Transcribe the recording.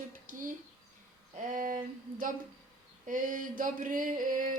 Szybki, dobry.